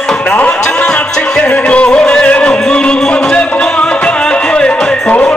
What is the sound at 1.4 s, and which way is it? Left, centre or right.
Music, left.